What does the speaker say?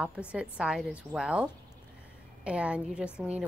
Opposite side as well. And you just lean.